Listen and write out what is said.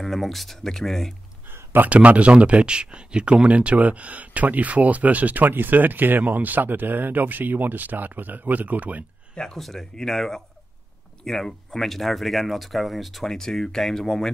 And amongst the community. Back to matters on the pitch, you're coming into a 24th versus 23rd game on Saturday, and obviously you want to start with a good win. Yeah, of course I do. You know, I mentioned Hereford again. I took over, I think it was 22 games and one win.